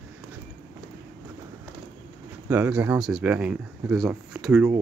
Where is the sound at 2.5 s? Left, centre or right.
Centre.